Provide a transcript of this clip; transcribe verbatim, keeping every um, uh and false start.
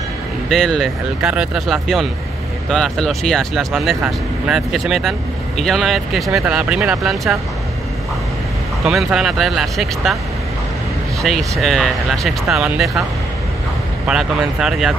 del el carro de traslación, todas las celosías y las bandejas una vez que se metan, y ya una vez que se meta la primera plancha comenzarán a traer la sexta, seis, eh, la sexta bandeja para comenzar ya.